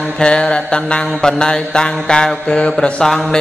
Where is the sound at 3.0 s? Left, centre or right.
Centre.